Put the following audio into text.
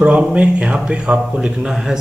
Chrome में यहाँ पे आपको लिखना है।